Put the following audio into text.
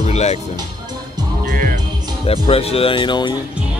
Relaxing. Yeah. That pressure ain't on you.